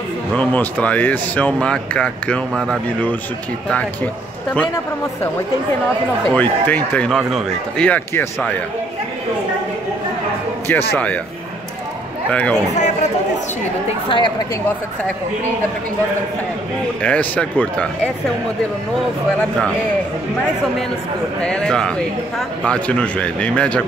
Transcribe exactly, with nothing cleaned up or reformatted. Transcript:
Vamos mostrar, esse é um macacão maravilhoso que tá aqui. Também na promoção, oitenta e nove reais e noventa centavos. oitenta e nove reais e noventa centavos. E aqui é saia? Aqui é saia. Pega um. Tem saia para todo estilo. Tem saia para quem gosta de saia comprida, para quem gosta de saia curta. Essa é curta. Essa é um modelo novo, ela tá. é mais ou menos curta. Ela é tá. joelho, tá? Bate no joelho. Em média